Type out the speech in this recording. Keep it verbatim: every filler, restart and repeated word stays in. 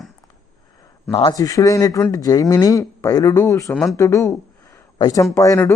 నా శిష్యులైనటువంటి జైమిని, పైలుడు, సుమంతుడు, వైశంపాయనుడు.